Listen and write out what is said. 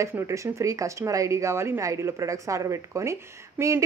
Life nutrition free customer ID కావాలి. మీ ఐడిలో products order పెట్టుకొని మీ ఇంటికి.